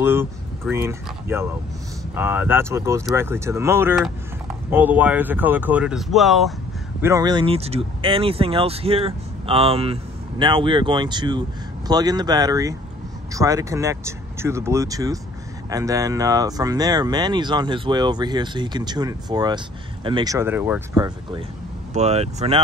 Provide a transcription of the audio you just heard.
Blue, green, yellow. That's what goes directly to the motor. All the wires are color-coded as well. We don't really need to do anything else here. Now we are going to plug in the battery, try to connect to the Bluetooth, and then from there, Manny's on his way over here so he can tune it for us and make sure that it works perfectly. But for now,